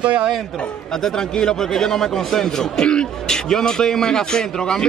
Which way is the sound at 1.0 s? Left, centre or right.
Left.